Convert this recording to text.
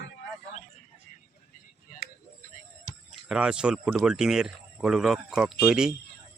রায়শোল football টিমের গোলরক্ষক তৈরি।